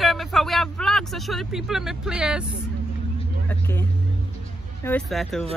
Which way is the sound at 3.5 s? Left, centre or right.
Centre.